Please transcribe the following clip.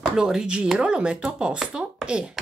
Lo rigiro, lo metto a posto e